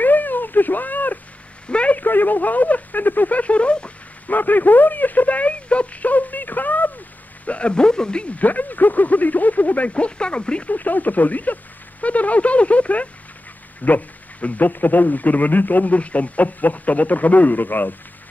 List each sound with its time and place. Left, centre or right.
0.0 s a sound: left
1.7 s a sound: left
2.0 s speech: left
3.3 s speech: left
4.3 s speech: left
7.4 s speech: left
8.4 s speech: left
10.7 s speech: left